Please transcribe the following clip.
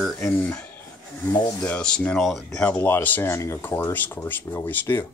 And mold this, and then I'll have a lot of sanding, of course. Of course, we always do.